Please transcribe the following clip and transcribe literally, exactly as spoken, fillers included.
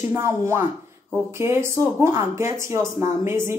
One. Okay, so go and get yours. Na amazing.